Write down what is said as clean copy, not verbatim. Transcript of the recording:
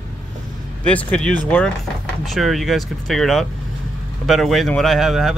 This could use work. I'm sure you guys could figure it out a better way than what I have. I have